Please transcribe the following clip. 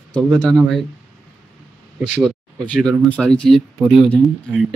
तो भी बताना भाई। कोशिश करूँगा सारी चीज़ें पूरी हो जाएँ। एंड।